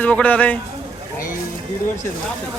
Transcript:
बोकडे दादा हे? 1.5 वर्ष.